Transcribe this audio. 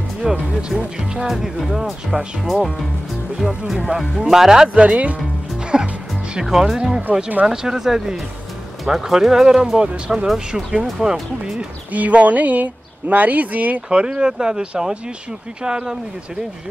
بیا بیا، چرا اینجوری کردی داداش؟ پشمام. کجا دوربین مخفی؟ مرض داری؟ چی کار داری می‌کنی؟ منو چرا زدی؟ من کاری ندارم باهات، عشقم، دارم شوخی می‌کنم. خوبی؟ دیوانه ای؟ مریضی؟ کاری بهت نداشتم حاجی، یه شوخی کردم دیگه. چرا اینجوری؟